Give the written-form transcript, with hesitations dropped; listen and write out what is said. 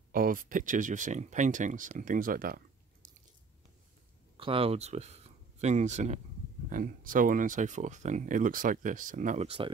of pictures you've seen, paintings and things like that. Clouds with things in it, and so on and so forth, and it looks like this and that looks like